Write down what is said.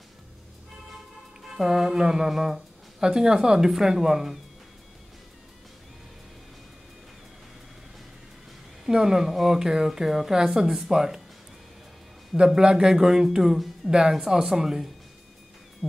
No, no, no. I think I saw a different one. No, no, no. Okay, okay, okay. I saw this part. The black guy going to dance awesomely.